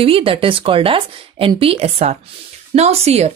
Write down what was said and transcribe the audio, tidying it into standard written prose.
That is called as NPSR. Now see here.